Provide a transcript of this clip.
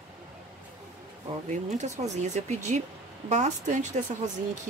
Ó, veio muitas rosinhas. Eu pedi bastante dessa rosinha aqui.